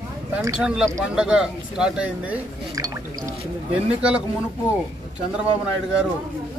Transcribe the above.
పెన్షన్ల పండగ స్టార్ట్ అయింది. ఎన్నికలకు మునుపు చంద్రబాబు నాయుడు గారు